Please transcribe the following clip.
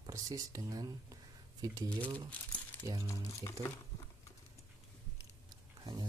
Persis dengan video yang itu, hanya.